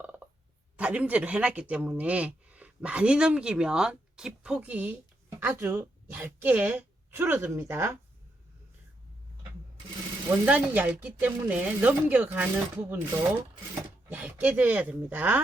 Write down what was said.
다림질을 해놨기 때문에 많이 넘기면 기폭이 아주 얇게 줄어듭니다. 원단이 얇기 때문에 넘겨가는 부분도 얇게 되어야 됩니다.